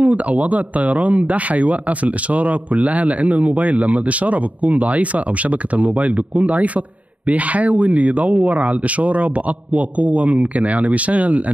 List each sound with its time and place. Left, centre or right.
0.0 s speech: right